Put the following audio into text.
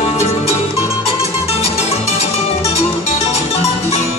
(no speech)